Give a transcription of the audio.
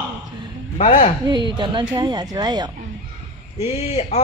Ba đó. Như cho nó chơi giờ chỉ lấy rồi. Ý.